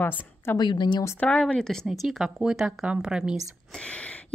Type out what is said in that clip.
Вас обоюдно не устраивали, то есть найти какой-то компромисс.